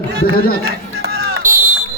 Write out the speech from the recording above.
দেখা যাক।